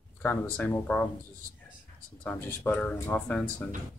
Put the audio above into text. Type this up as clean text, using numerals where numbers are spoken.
Kind of the same old problems. Just sometimes you sputter on offense and